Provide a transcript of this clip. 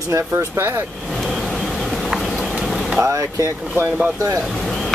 In that first pack. I can't complain about that.